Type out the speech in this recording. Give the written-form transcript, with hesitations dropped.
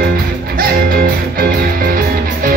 Hey!